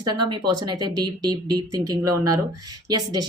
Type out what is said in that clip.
ఖచ్చితంగా మీ పర్సన్ అయితే deep deep deep థింకింగ్లో ఉన్నారు. ఎస్.